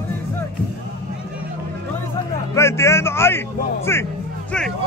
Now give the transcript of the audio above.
Lo entiendo. ¡Ay! Sí, sí.